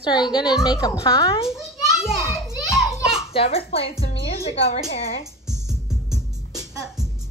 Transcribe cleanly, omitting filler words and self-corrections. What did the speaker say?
So are you gonna make a pie? Yeah. Deborah's playing some music over here.